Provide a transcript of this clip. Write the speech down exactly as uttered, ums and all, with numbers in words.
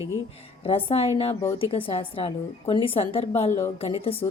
రసాయన, భౌతిక శాస్త్రాలు, కొన్ని సందర్భాల్లో గణిత.